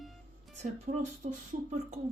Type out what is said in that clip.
Це просто супер.